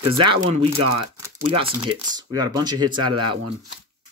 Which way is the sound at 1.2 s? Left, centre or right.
Right.